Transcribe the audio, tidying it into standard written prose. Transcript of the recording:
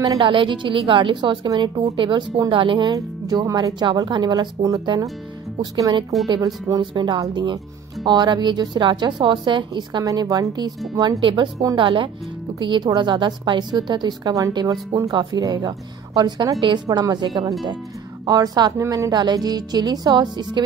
मैंने डाला है जी chilli garlic sauce के मैंने 2 टेबल स्पून डाले हैं, जो हमारे चावल खाने वाला स्पून होता है ना, उसके मैंने 2 टेबल स्पून इसमें डाल दिए हैं। और अब ये जो सिराचा सॉस है इसका मैंने 1 टेबल स्पून डाला है, क्योंकि ये थोड़ा ज़्यादा स्पाइसी होता है तो इसका 1 टेबल स्पून काफ़ी रहेगा और इसका ना टेस्ट बड़ा मज़े का बनता है। और साथ में मैंने डाला है जी चिली सॉस, इसके भी।